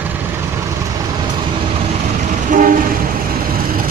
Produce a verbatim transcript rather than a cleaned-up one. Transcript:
(no speech)